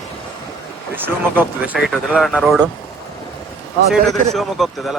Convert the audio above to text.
ಶಿವಮೊಗ್ಗ ಹೋಗ್ತದೆ ಸ್ಟ್ರೈಟ್ ಹೋದ್ರೆ ಅಣ್ಣ ರೋಡು? ಸ್ಟ್ರೈಟ್ ಹೋದ್ರೆ ಶಿವಮೊಗ್ಗ ಹೋಗ್ತದಲ್ಲ.